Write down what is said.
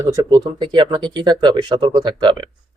হচ্ছে প্রথম থেকে আপনাকে কি থাকতে হবে, সতর্ক থাকতে হবে।